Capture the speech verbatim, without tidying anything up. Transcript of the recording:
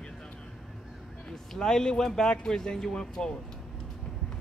You slightly went backwards, then you went forward.